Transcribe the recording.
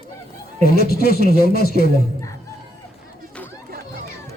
Elle tutuyorsunuz, olmaz ki öyle.